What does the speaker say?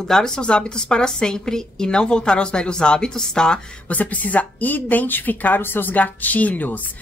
Mudar os seus hábitos para sempre e não voltar aos velhos hábitos, tá? Você precisa identificar os seus gatilhos.